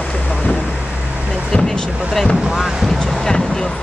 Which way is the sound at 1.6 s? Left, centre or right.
Centre.